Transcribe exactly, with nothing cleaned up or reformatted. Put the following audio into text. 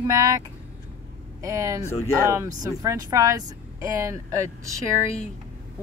Mac and So, yeah, um, some we- French fries and a cherry.